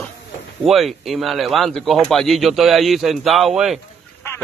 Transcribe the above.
Güey, y me levanto y cojo para allí. Yo estoy allí sentado, güey.